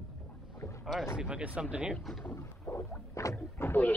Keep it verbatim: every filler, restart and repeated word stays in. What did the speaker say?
All right, let's see if I get something here.